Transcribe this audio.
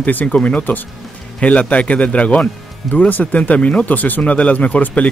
45 minutos. El ataque del dragón dura 70 minutos, es una de las mejores películas.